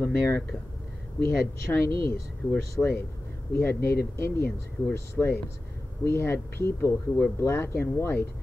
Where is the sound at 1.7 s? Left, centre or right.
Left.